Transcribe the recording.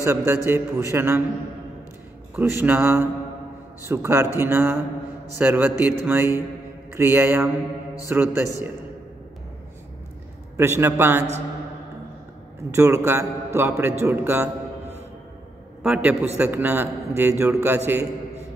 શબ્દ છે ભૂષણમ, કૃષ્ણ, સુખાર્થિન, સર્વતીર્થમયી, ક્રિયાયામ, સ્રોતસ્ય. પ્રશ્ન 5, જોડકા. તો આપણે જોડકા પાઠ્યપુસ્તકના જે જોડકા છે.